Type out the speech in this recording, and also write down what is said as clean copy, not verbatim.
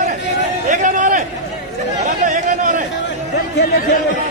एक रन और है, एक रन और है।